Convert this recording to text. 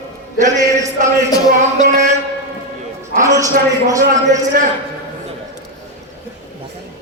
যেদিন ইসলামী যুব আন্দোলনের আনুষ্ঠানিক ঘোষণা দিয়েছিলেন।